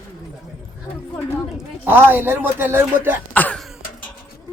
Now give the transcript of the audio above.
ആ, എല്ലാരും പോട്ടെ, എല്ലാരും പോട്ടെ.